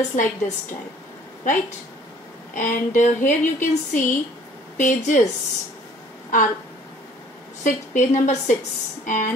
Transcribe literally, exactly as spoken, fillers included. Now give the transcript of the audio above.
Just like this type, right? And uh, here you can see pages are six, page number six and.